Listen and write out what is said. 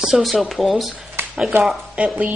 So-so pulls. I got at least.